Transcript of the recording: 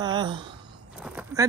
That